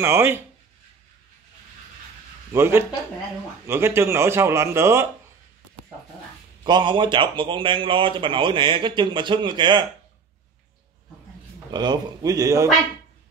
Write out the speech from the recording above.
Nổi. Rồi cái chân nổi sao lành được? Con không có chọc mà con đang lo cho bà nội nè, cái chân bà sưng rồi kìa. Trời ơi, quý vị ơi.